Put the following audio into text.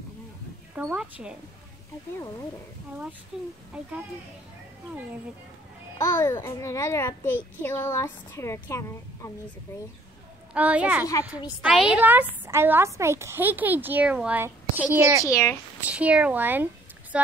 Go watch it. I will later. I watched it. I got it. Oh, and another update. Kayla lost her account on Musical.ly. Oh yeah. So she had to restart it. I lost my KK Cheer one. KK Cheer. Cheer one. So